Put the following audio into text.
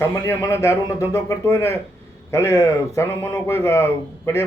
સામાન્ય માણસ દારૂનો ધંધો કરતો હોય ને, ખાલી સાનો માનો કોઈ કડિયા.